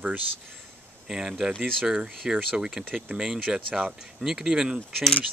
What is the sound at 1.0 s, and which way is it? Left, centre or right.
Speech, centre.